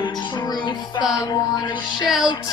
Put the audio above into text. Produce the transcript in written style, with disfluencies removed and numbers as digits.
Truth, I want a shelter.